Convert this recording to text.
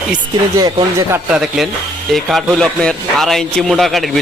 স্ক্রিনে যে এখন যে কাঠটা দেখলেন, এই কাঠ হলো আপনার 2.5 ইঞ্চি মোটা কাঠের।